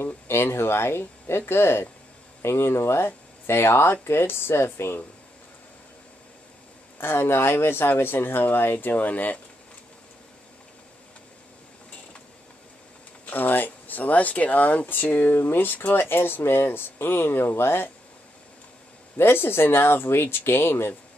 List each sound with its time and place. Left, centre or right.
0.0 s speech: left
7.0 s speech: left
13.3 s speech: left
14.9 s speech: left
19.1 s speech: left